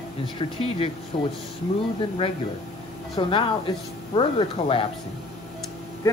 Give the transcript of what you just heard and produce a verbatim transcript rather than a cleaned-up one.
And strategic so it's smooth and regular. So now it's further collapsing. Then